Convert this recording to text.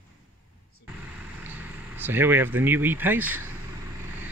So here we have the new E-Pace.